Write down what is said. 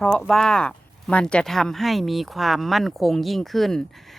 ราะว่ามันจะทำให้มีความมั่นคงยิ่งขึ้น